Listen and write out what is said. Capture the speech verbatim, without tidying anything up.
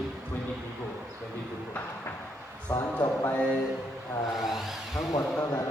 Twenty people, twenty-two. สอนจบไปอ่าทั้งหมดตั้งแต่